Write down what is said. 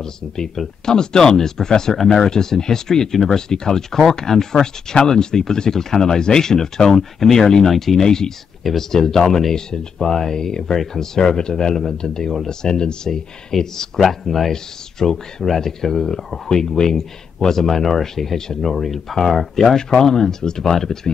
Protestant people. Thomas Dunne is Professor Emeritus in History at University College Cork and first challenged the political canonisation of Tone in the early 1980s. It was still dominated by a very conservative element in the old ascendancy. Its Grattanite stroke radical or Whig wing was a minority which had no real power. The Irish Parliament was divided between